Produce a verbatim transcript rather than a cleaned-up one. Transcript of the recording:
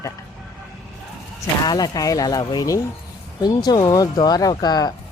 చాలా కాయలు అలా పోయినాయి. కొంచెం దూరం ఒక.